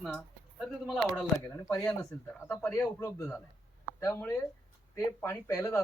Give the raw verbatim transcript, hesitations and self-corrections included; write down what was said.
ना, तर ते तुम्हाला आवडायला लागेल आणि पर्याय नसेल तर. आता पर्याय उपलब्ध झालाय, त्यामुळे ते पाणी प्यायला जात.